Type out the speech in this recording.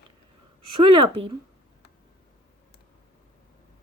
Şöyle yapayım.